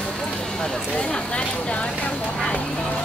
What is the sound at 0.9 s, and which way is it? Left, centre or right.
Speech, left.